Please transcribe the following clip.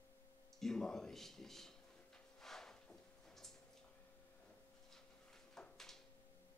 Immer richtig.